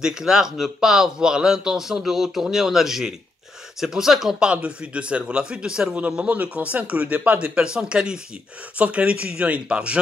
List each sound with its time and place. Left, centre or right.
0.0 s speech: centre
4.5 s speech: centre